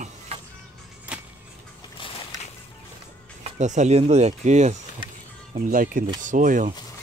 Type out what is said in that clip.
Está saliendo de aquí. I'm liking the soil.